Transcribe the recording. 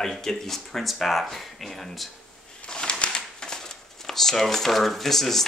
I get these prints back, and so for this is